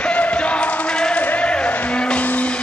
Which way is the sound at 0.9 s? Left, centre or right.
Centre.